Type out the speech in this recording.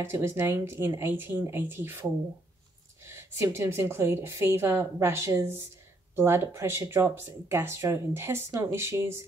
It was named in 1884. Symptoms include fever, rashes, blood pressure drops, gastrointestinal issues.